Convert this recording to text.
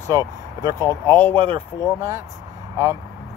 So they're called all-weather floor mats.